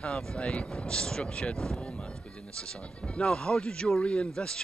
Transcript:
Have a structured format within the society. Now, how did you reinvest